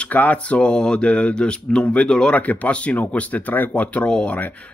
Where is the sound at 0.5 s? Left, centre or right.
Centre.